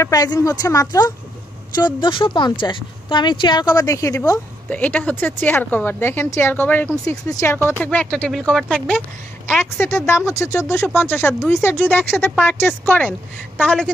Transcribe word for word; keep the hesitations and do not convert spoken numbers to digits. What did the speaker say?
Pricing হচ্ছে মাত্র চোদ্দোশো পঞ্চাশ। তো আমি চেয়ার কভার দেখিয়ে দিব। তো এটা হচ্ছে চেয়ার কভার, দেখেন চেয়ার কভার এরকম six piece chair cover থাকবে, একটা টেবিল কভার থাকবে। এক সেটের দাম হচ্ছে চোদ্দোশো পঞ্চাশ, আর দুই সেট যদি একসাথে পারচেস করেন তাহলে কিন্তু।